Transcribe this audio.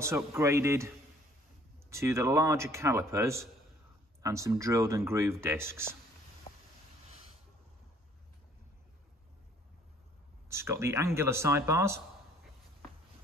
Also upgraded to the larger calipers and some drilled and grooved discs. It's got the angular sidebars.